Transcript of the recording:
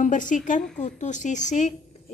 Membersihkan kutu sisik.